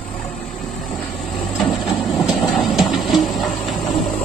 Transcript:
(no speech)